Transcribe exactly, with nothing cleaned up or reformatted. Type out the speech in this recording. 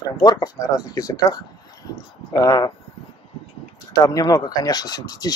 Фреймворков на разных языках. Там немного, конечно, синтетических.